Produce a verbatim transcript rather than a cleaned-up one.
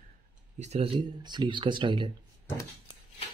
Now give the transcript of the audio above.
इस तरह से स्लीव्स का स्टाइल है।